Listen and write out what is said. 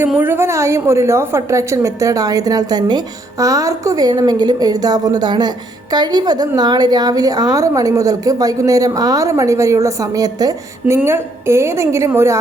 ഇത് മുഴുവനായും ഒരു law of attraction method ആയതിനാൽ തന്നെ ആർക്കു വേണമെങ്കിലും എഴുതാവുന്നതാണ്. കഴിവതും നാളെ രാവിലെ 6 മണി മുതൽക്ക് വൈകുന്നേരം 6 മണി വരെയുള്ള സമയത്ത് നിങ്ങൾ ഏതെങ്കിലും ഒരു